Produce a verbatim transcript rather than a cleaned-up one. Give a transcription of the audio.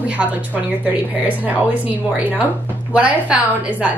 We have like twenty or thirty pairs and I always need more, you know? What I have found is that